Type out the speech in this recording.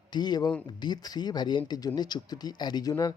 টি এবং D3 ভ্যারিয়েন্টের জন্য চুক্তিটি অ্যারিজোনার।